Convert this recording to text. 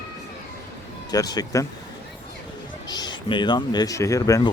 Gerçekten meydan ve şehir benim.